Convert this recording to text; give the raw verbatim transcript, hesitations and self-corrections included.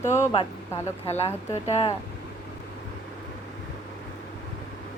বা ভালো খেলা হতো এটা।